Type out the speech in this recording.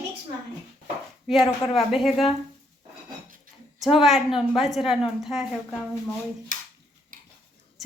વ્યારો કરવા બેહેગા. જવારનો ને બાજરાનો ને થાય હે કામ એમાં હોય.